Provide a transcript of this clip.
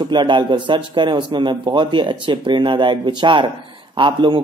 शुक्ला डालकर सर्च करें, उसमें मैं बहुत ही अच्छे प्रेरणादायक विचार आप लोगों।